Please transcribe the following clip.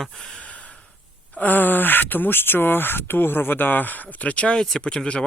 Тому що тугро вода втрачається, потім дуже